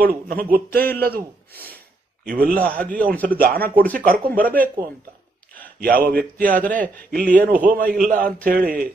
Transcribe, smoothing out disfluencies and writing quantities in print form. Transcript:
ನಮಗೆ ಗೊತ್ತೇ ಇಲ್ಲದು. ಇವೆಲ್ಲ ಆಗಿ ಒಂದ್ಸರಿ ದಾನ ಕೊಡಿಸಿ ಕರ್ಕೊಂಡ್ ಬರಬೇಕು ಅಂತ. ಯಾವ ವ್ಯಕ್ತಿ ಆದರೆ ಇಲ್ಲಿ ಏನು ಹೋಮ ಇಲ್ಲ ಅಂತ ಹೇಳಿ.